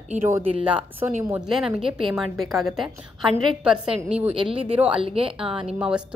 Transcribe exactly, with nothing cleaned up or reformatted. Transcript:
ಇರೋದಿಲ್ಲ. ಸೊ ನೀವು ಮೊದಲೇ ನಮಗೆ ಪೇ ಮಾಡಬೇಕಾಗತ್ತೆ. ಹಂಡ್ರೆಡ್ ಪರ್ಸೆಂಟ್ ನೀವು ಎಲ್ಲಿದ್ದೀರೋ ಅಲ್ಲಿಗೆ ನಿಮ್ಮ ವಸ್ತು.